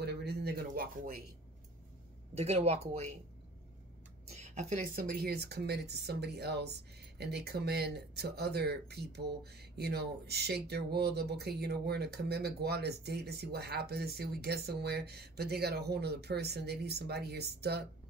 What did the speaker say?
Whatever it is, and they're going to walk away. They're going to walk away. I feel like somebody here is committed to somebody else, and they come in to other people, you know, shake their world up. Okay, you know, we're in a commitment. Go out, let's date. Let's see what happens. Let's see if we get somewhere. But they got a whole nother person. They leave somebody here stuck.